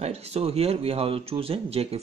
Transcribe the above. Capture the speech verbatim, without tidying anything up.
Right, so here we have chosen J K.